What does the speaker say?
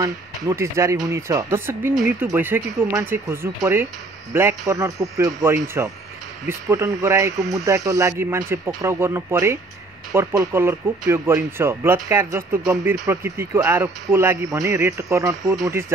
Notice जारी हुनेछ। दर्शकबिन, मृत्यु भइसकेको मान्छे खोज्नु परे ब्ल्याक कर्नरको प्रयोग गरिन्छ। विस्फोटन गराएको मुद्दाको लागि मान्छे पक्राउ गर्नु परे पर्पल कलरको प्रयोग गरिन्छ। बलात्कार जस्तो गम्भीर प्रकृतिको आरोपको लागि भने रेड कर्नरको नोटिस।